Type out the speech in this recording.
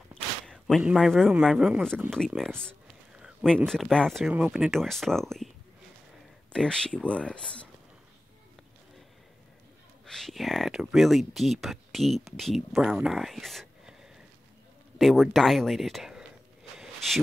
Went in my room. My room was a complete mess. Went into the bathroom, opened the door slowly. There she was. She had really deep, deep, deep brown eyes. They were dilated. She